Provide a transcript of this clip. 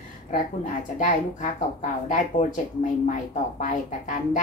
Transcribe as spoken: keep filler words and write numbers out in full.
และคุณอาจจะได้ลูกค้าเก่าๆ ได้โปรเจกต์ใหม่ๆ ต่อไป แต่การได้